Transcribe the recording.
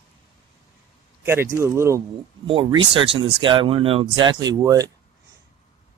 Got to do a little more research on this guy. I want to know exactly what